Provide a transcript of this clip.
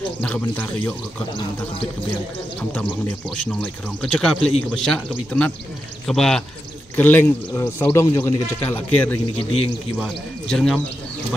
Na ka bynta ka ïoh ka kot, na ka bynta ka bit ka biang, khamtam hangne hapoh shnong Laitkyrhong. Ka jaka phi la i kaba shah, kaba itynnad, kaba kylleng sawdong jong kane ka jaka la ker da kine ki dieng kiba jyrngam.